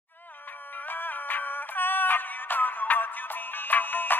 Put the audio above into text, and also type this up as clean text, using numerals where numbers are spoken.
Girl, you don't know what you mean.